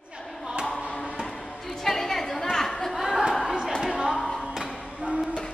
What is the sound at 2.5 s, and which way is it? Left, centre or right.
Chatter, centre.